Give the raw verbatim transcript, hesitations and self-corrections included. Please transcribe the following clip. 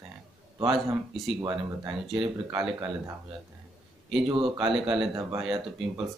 हैं। तो आज हम इसी के बारे में बताएंगे। चेहरे पर काले काले धाप हो जाते हैं। ये जो काले काले धब्बा है या तो पिंपल्स।